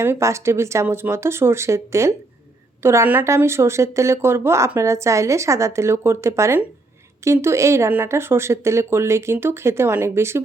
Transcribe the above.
আমি 5 টেবিল চামচ মতো সর্ষের তেল। তো রান্নাটা আমি সর্ষের তেলে করব, আপনারা চাইলে সাদা তেলেও করতে পারেন, কিন্তু এই রান্নাটা সর্ষের তেলে করলে কিন্তু খেতে অনেক বেশি।